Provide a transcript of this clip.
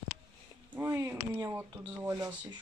Ну и у меня вот тут завалялся еще.